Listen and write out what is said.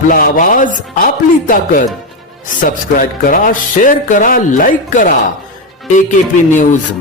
आपला आवाज, आपली ताकद. सबस्क्राईब करा, शेअर करा, लाईक करा. AKP news.